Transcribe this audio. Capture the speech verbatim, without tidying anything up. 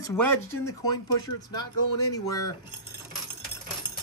It's wedged in the coin pusher. It's not going anywhere.